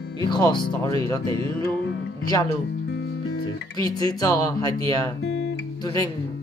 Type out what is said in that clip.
Ib qho story los tes lub zaj lus piv txwv txog hais tias tus neeg.